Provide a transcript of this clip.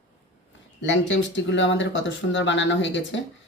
ল্যাংচা মিষ্টিগুলো আমাদের কত সুন্দর বানানো হয়ে গেছে।